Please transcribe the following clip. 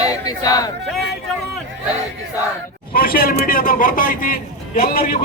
Social ಮೀಡಿಯಾದಲ್ಲಿ ಬರ್ತಾ ಐತಿ, ಎಲ್ಲರಿಗೂ.